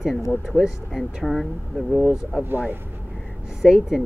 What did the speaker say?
Satan will twist and turn the rules of life. Satan